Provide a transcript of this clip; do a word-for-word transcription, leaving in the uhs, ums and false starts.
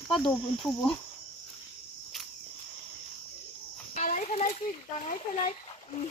Pa do thu bo. Kalai phalai tui dangai phalai.